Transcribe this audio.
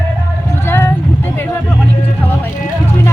পূজা ঘুরতে বের হওয়ার পর অনেক কিছু খাওয়া হয়, কিছুই না।